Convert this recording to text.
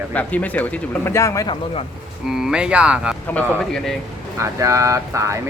แบบที่ไม่เสียบกับที่จุดมันยากไหมถามนนท์ก่อน ไม่ยากครับ ทำไมคนไม่ติดกันเอง อาจจะสายไม่